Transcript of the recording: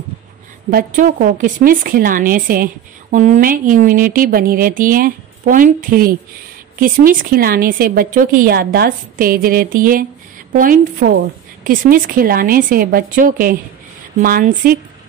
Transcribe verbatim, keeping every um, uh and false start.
बच्चों को किशमिश खिलाने से उनमें इम्यूनिटी बनी रहती है। पॉइंट थ्री, किशमिश खिलाने से बच्चों की याददाश्त तेज रहती है। पॉइंट फोर, किशमिश खिलाने से बच्चों के मानसिक।